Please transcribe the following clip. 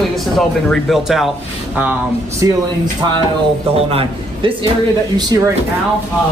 This has all been rebuilt out, ceilings, tile, the whole nine. This area that you see right now,